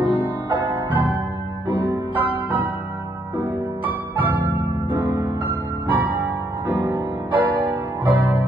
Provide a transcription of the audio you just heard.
(no speech)